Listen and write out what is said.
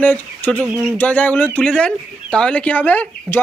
ছোটো জলের জায়গাগুলো তুলে দেন, তাহলে কী হবে? জল।